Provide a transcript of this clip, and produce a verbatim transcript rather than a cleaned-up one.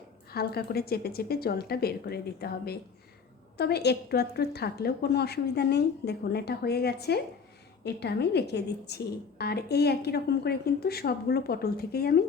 হালকা করে চেপে চেপে জলটা বের করে দিতে হবে। তবে একটু আধটু থাকলেও কোনো অসুবিধা নেই। দেখুন এটা হয়ে গেছে, এটা আমি রেখে দিচ্ছি। আর এই একই রকম করে কিন্তু সবগুলো পটল থেকেই আমি।